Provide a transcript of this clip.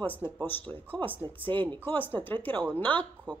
Vas ne poštuje, ko vas ne ceni, ko vas ne tretira onako.